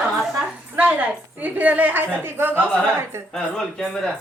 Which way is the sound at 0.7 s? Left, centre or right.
Right.